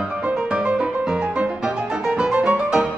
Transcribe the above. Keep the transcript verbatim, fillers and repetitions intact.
(no speech)